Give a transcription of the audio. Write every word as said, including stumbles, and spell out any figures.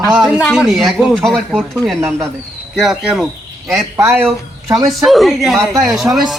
হ্যাঁ, আমি চিনি, একদম সবার প্রথমে এর নামটা দেখ। কে কেন? এ পায়েও সমস্যা, মাথায় সমস্যা।